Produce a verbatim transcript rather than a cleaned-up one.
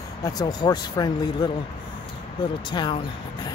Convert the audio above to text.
That's a horse-friendly little, little town.